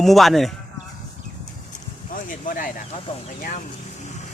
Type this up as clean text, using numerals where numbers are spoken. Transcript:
หมู่บ้านนี่ เขาเห็นบ่ได้นะเขาต้องพยายาม